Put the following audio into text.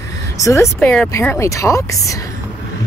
So this bear apparently talks.